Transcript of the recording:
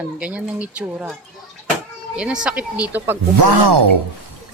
Ganyan ang itsura. Yan ang sakit dito pag umulan. Wow!